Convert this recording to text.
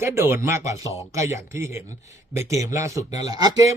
ก็โดนมากกว่า 2 ก็อย่างที่เห็นในเกมล่าสุดนั่นแหละเกม